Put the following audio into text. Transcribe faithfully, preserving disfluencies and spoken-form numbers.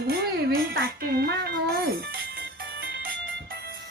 อุ้ยวินตักเก่งมากเลย